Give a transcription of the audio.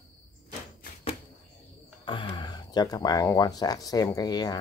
Cho các bạn quan sát xem cái.